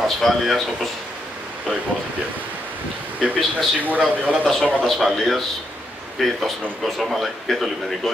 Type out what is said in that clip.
Ασφάλειας, όπως προϋπόθηκε. Και επίσης είναι σίγουρα ότι όλα τα σώματα ασφαλείας, και το αστυνομικό σώμα αλλά και το λιμενικό,